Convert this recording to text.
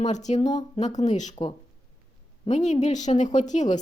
Мартіно на книжку. Мені більше не хотілося.